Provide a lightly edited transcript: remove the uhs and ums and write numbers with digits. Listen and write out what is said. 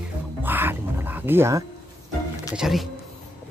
Wah, di mana lagi ya? Kita cari.